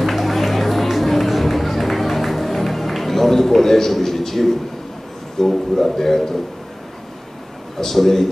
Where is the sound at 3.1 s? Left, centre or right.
Centre.